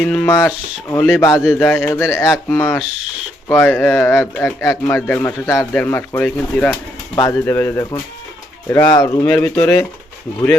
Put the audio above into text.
3 মাস হলে বাজে যায়, এদের 1 মাস 1 মাস 1.5 মাস হচ্ছে, আর 1.5 মাস পরে কিন্তু এরা বাজে দেবে। দেখুন এরা রুমের ভিতরে ঘুরে।